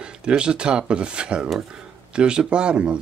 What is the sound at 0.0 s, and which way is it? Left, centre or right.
Speech, centre.